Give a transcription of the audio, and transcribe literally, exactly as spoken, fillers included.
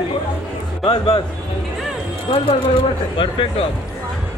बस बस बस बस बरोबर। परफेक्ट हो आप।